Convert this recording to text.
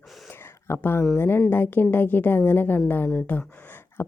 അപ്പോൾ അങ്ങനെ ഉണ്ടാക്കി ഉണ്ടാക്കിയിട്ട് അങ്ങനെ കണ്ടതാണ് കേട്ടോ.